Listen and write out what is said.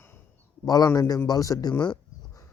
Balanandam dam, Balsar dam.